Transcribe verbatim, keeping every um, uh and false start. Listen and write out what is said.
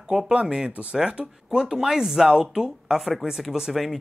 Acoplamento, certo? Quanto mais alto a frequência que você vai emitir,